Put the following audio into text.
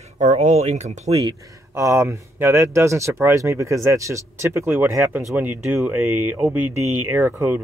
are all incomplete. Now that doesn't surprise me because that's just typically what happens when you do a OBD error code